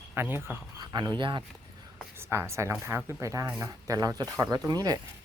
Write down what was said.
อันนี้เขาอนุญาต ใส่รองเท้าขึ้นไปได้เนาะแต่เราจะถอดไว้ตรงนี้แหละ